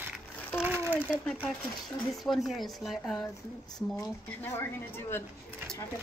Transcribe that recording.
Oh, I got my package. This one here is like small. And now we're gonna do a.